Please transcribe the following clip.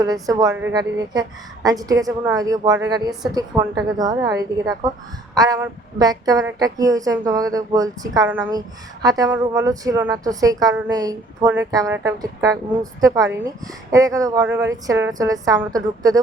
চলে এসেছে বরের গাড়ি দেখে। আমি ঠিক আছে বোন, ওইদিকে বরের গাড়ি এসছে, তুই ফোনটাকে ধর। আর এদিকে দেখো, আর আমার ব্যাক ক্যামেরাটা কী হয়েছে আমি তোমাকে তো বলছি, কারণ আমি হাতে আমার রুমালও ছিল না, তো সেই কারণে এই ফোনের ক্যামেরাটা আমি ঠিকঠাক মুছতে পারিনি। এ দেখো তো বরের বাড়ির ছেলেরা চলে এসেছে, আমরা তো ঢুকতে দেবো।